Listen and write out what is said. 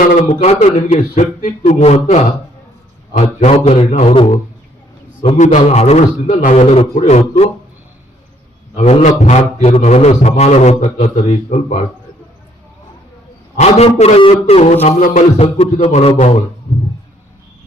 ಮುಖಾಂತರ ನಿಮಗೆ ಶಕ್ತಿ ತುಂಬುವಂತ ಆ ಜವಾಬ್ದಾರಿಯನ್ನು ಅವರು ಸಂವಿಧಾನ ಅಳವಡಿಸಿದಿಂದ ನಾವೆಲ್ಲರೂ ಕೂಡ ಇವತ್ತು ನಾವೆಲ್ಲ ಭಾರತೀಯರು, ನಾವೆಲ್ಲರೂ ಸಮಾನರು ಅಂತಕ್ಕಂಥ ರೀತಿಯಲ್ಲಿ ಬಾಳ್ತಾ ಇದ್ದೀವಿ. ಆದ್ರೂ ಕೂಡ ಇವತ್ತು ನಮ್ಮಲ್ಲಿ ಸಂಕುಚಿತ ಮನೋಭಾವನೆ.